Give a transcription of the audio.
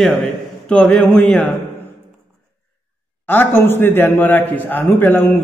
હવે તો હવે હું અહીંયા આ કૌંસને ધ્યાનમાં રાખીશ. આનું પહેલાં હું